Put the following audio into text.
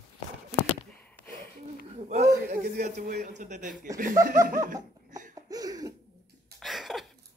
Well, I guess we have to wait until the next game.